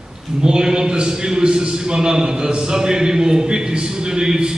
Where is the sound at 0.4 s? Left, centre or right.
Centre.